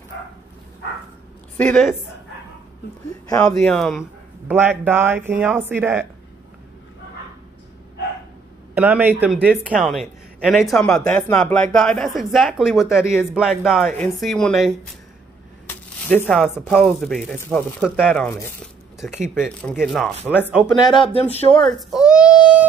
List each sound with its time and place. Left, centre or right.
1.6 s speech: centre
3.3 s speech: centre
3.6 s speech: centre
8.7 s speech: centre
20.6 s speech: centre
21.5 s a child's voice: centre